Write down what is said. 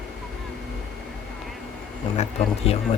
นักท่องเที่ยวมา